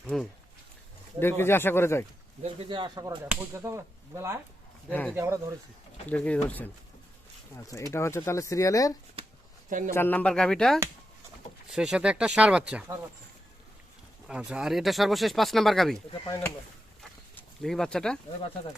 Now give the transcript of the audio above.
1.5 KG আশা করে যায়। 1.5 KG আশা করা যায়। পয়সা তো বেলায় 1.5 কেজি আমরা ধরেছি। 1.5 কেজি ধরছেন। আচ্ছা, এটা হচ্ছে তাহলে সিরিয়ালের 4 4 নাম্বার গাভিটা, সেই সাথে একটা ষাঁড় বাচ্চা। ষাঁড় বাচ্চা। আচ্ছা, আর এটা সর্বশেষ 5 নাম্বার গাভি। এটা 5 নাম্বার। দেখি বাচ্চাটা। এই বাচ্চা।